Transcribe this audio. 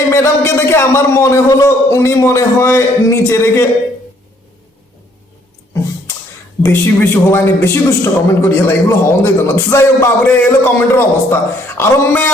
ম্যাডামকে দেখে আমার মনে হলো উনি মনে হয় নিচে রেখে বেশি বেশি হলাইনে বেশি দুষ্ট কমেন্ট করি হেলা, এগুলো হন দিত না। যাই হোক বাবুরে, এলো কমেন্টের অবস্থা। আর মেয়ে।